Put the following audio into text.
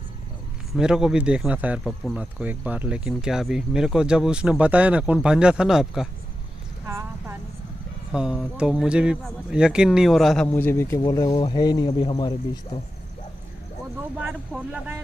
मेरे को भी देखना था यार पप्पू नाथ को एक बार, लेकिन क्या अभी मेरे को जब उसने बताया ना, कौन भांजा था ना आपका? हाँ, हाँ, तो मुझे भी यकीन नहीं हो रहा था, मुझे भी कि बोल रहे वो है ही नहीं अभी हमारे बीच। तो वो दो बार फोन लगाया।